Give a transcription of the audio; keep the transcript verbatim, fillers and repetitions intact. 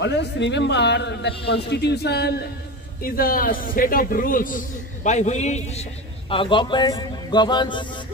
Always remember that constitution is a set of rules by which a government governs.